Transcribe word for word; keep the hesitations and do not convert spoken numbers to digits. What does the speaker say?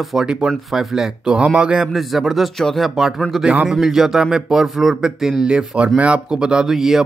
Forty point five lakh. तो हम आ गए अपने जबरदस्त चौथे अपार्टमेंट को। यहाँ पे मिल जाता है हमें पर फ्लोर पे तीन लिफ्ट। और मैं आपको बता दूं ये।